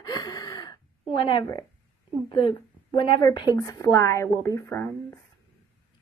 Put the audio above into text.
Whenever pigs fly, we'll be friends.